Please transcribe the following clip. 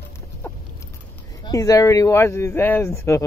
He's already washing his hands though.